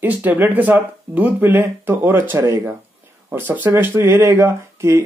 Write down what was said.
इस टेबलेट के साथ दूध पी लें तो और अच्छा रहेगा। और सबसे बेस्ट तो यही रहेगा कि